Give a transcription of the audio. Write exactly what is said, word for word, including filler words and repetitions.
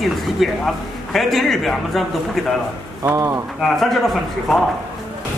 定制一边啊，还要定二边，我们咱们都不给他了。啊。啊，咱叫他分批发。